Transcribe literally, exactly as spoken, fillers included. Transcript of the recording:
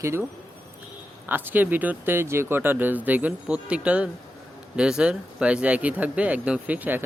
দেবো। আজকের ভিডিওতে যে কটা ড্রেস দেখবেন, প্রত্যেকটা ড্রেসের প্রাইস একই থাকবে, একদম ফিক্সড। এক।